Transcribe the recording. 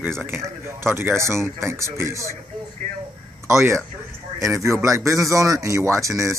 As I can. Talk to you guys soon. Thanks. Peace. Oh yeah. And if you're a black business owner and you're watching this,